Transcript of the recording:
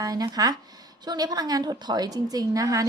นะคะ ช่วงนี้พลังงานถดถอยจริง ๆนะคะ